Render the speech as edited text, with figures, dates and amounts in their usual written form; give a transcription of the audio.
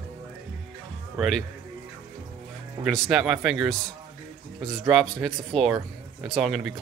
Ready? We're gonna snap my fingers as this drops and hits the floor. It's all gonna be